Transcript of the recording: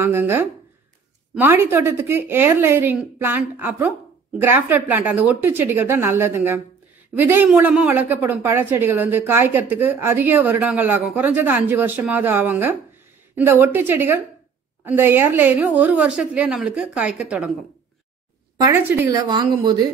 வாங்குங்க. மாடி தோட்டத்துக்கு ஏர் லேயரிங் பிளான்ட் அப்புறம் கிராஃப்டட் பிளான்ட் அந்த ஒட்டு செடிகள் தான் நல்லதுங்க. விதை மூலமா வளர்க்கப்படும் பழச்செடிகள் வந்து காய்க்கிறதுக்கு அதிக வருடங்கள் ஆகும். குறைஞ்சது 5 வருஷமாவது ஆகுங்க. இந்த ஒட்டு செடிகள் அந்த ஏர் லேயரிங் ஒரு வருஷத்துலயே நம்மளுக்கு காய்க்க தொடங்கும். பழச்செடிகளை வாங்கும்போது